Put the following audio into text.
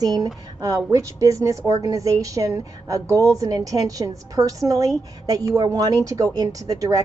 Which business organization, goals and intentions personally that you are wanting to go into the direct.